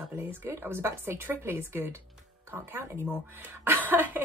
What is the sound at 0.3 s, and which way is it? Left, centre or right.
Speech, right.